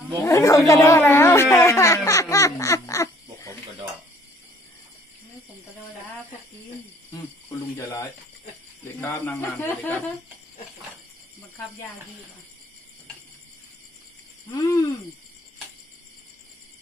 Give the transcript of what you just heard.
ผมกระโดดแล้ว บอกผมกระดอก ไม่ผมกระโดดแล้วพวกกิน คุณลุงใจร้าย เด็กครับนางมารสวัสดีครับ บังคับยากดีป่ะ